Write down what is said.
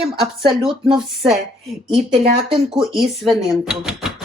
Абсолютно все. І телятинку, і свининку.